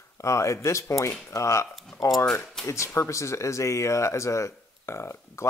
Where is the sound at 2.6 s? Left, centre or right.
Centre.